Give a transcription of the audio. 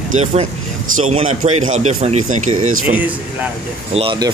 Different? Yeah. So when I prayed, how different do you think it is from? It is a lot different. A lot different.